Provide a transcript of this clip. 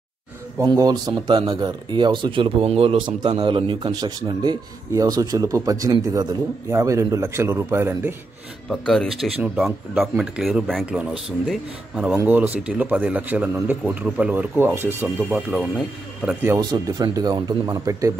ఒంగోలు సమతా నగర్. ఈ హౌస్ చులుపు ఒంగోలు సమతా నగర్లో new construction అండి. ఈ హౌస్ చులుపు 18 గదులు, 52 లక్షల రూపాయలండి. పక్కా registration, document clear, bank loan వస్తుంది. మన ఒంగోలు సిటీలో 10 లక్షల నుండి కోటి రూపాయల వరకు హౌసెస్ అందుబాటులో ఉన్నాయి. ప్రతి హౌస్ డిఫరెంట్గా ఉంటుంది. మనం పెట్టే.